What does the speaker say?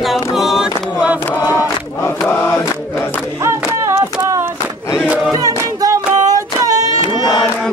Mtu afanye kazi. Tena moja.